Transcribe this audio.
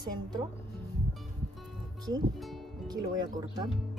Centro, aquí lo voy a cortar.